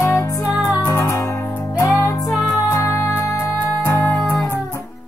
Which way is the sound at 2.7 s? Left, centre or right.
Left.